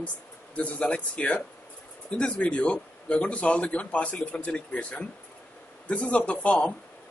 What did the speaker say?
This is Alex here. In this video, we are going to solve the given partial differential equation. This is of the form.